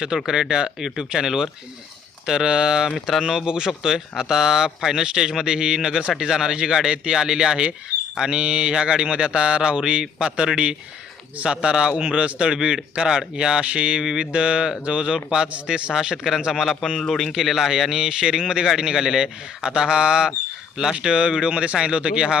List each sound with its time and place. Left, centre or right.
0.3 s a man's voice: centre
3.1 s a man's voice: centre
3.4 s a man's voice: centre
3.7 s a man's voice: centre; by 14.0 s right
14.0 s speech: centre
16.5 s a man's voice: centre; by 22.4 s right